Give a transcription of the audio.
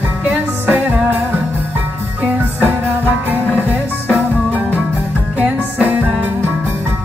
¿Quién será? ¿Quién será la que me dé su amor? ¿Quién será?